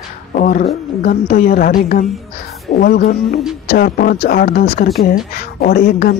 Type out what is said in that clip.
और गन तो यार हर एक gun all gun 4 5 8 10 करके है। और एक गन।